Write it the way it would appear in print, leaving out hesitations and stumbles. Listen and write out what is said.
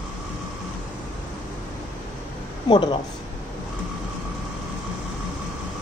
Motor off.